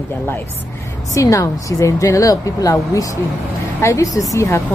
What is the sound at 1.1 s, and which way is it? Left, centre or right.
A woman's voice, left.